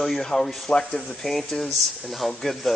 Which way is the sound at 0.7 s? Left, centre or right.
Centre.